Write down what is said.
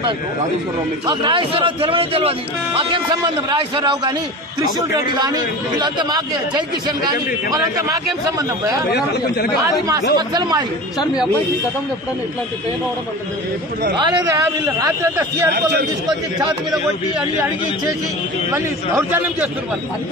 మాకు రాజేశ్వరరావు తెలియదు, మాకేం సంబంధం? రాజేశ్వరరావు కానీ త్రిశూల్ రెడ్డి కానీ వీళ్ళంతా మాకే, జైకిషన్ కానీ వాళ్ళంతా మాకేం సంబంధం? మాది మా సమస్యలు మాది. సార్, మీ అబ్బాయికి గతంలో ఎప్పుడైనా ఇట్లాంటి పెయిన్ రావడం రాలేదా? వీళ్ళు రాత్రి అంతా సిఆర్పీలను తీసుకొచ్చి ఛాతి మీద కొట్టి అన్ని అడిగి చేసి మళ్ళీ దౌర్జన్యం చేస్తున్నారు వాళ్ళు.